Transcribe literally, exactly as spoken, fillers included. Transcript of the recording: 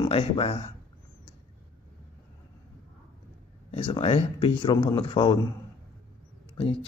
S បាទ S M S ពីក្រុមហ៊ុន Metfone។ បាទ។